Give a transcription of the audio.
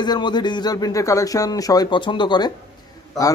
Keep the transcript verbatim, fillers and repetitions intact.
এর মধ্যে ডিজিটাল প্রিন্টের কালেকশন সবাই পছন্দ করে। আর।